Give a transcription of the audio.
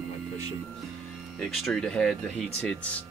I push them. The extruder head, the heated